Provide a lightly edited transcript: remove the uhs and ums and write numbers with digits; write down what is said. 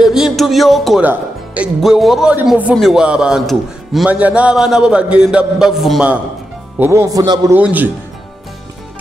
Ebintu by'okola gwe woba oli muvumi w'abantu, manya n'abaana bo bagenda bavuma. Oba onfuna bulungi?